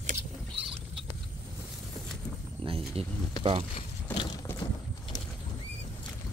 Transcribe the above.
Này với một con.